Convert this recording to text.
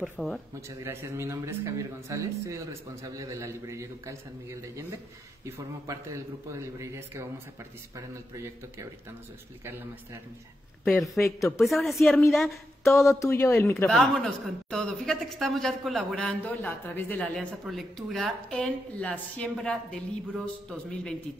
Por favor. Muchas gracias. Mi nombre es Javier González, soy el responsable de la Librería Educal San Miguel de Allende y formo parte del grupo de librerías que vamos a participar en el proyecto que ahorita nos va a explicar la maestra Armida. Perfecto. Pues ahora sí, Armida, todo tuyo el micrófono. Vámonos con todo. Fíjate que estamos ya colaborando a través de la Alianza Pro Lectura en la Siembra de Libros 2023.